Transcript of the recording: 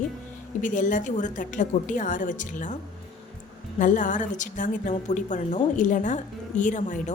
இப்போ இது எல்லாத்தையும் ஒரு தட்டில் கொட்டி ஆற வச்சிடலாம். நல்லா ஆற வச்சுட்டு தாங்க இது நம்ம பொடி பண்ணணும், இல்லைன்னா ஈரமாயிடும்.